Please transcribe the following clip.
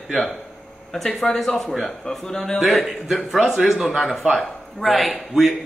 Yeah. I take Fridays off work. Yeah. If I flew down to LA. For us, there is no 9 to 5. Right.